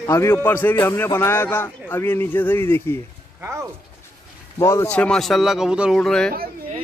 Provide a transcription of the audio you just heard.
अभी ऊपर से भी हमने बनाया था, अब ये नीचे से भी देखिए, बहुत अच्छे माशाल्लाह कबूतर उड़ रहे हैं।